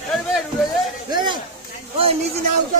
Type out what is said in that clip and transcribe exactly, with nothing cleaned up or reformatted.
ওই নিজে না।